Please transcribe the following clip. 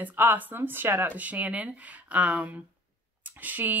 Is awesome. Shout out to Shannon. She